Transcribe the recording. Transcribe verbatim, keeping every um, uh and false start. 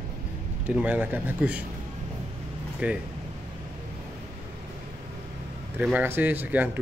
Jadi lumayan agak bagus. Oke. Terima kasih, sekian dulu.